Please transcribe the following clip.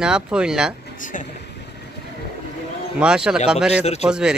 Ne yapıyorsun lan? Maşallah kameraya Ya bakışları çok poz veriyor.